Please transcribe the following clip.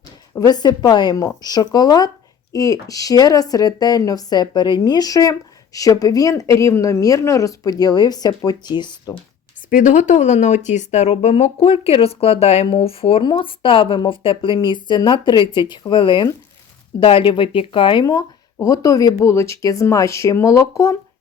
Висипаємо шоколад і ще раз ретельно все перемішуємо, щоб він рівномірно розподілився по тісту. З підготовленого тіста робимо кульки, розкладаємо у форму, ставимо в тепле місце на 30 хвилин. Далі випікаємо. Готові булочки змащуємо молоком.